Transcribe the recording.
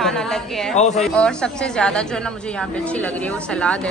खाना लग गया है। और सबसे ज्यादा जो है ना मुझे यहाँ पे अच्छी लग रही है वो सलाद है।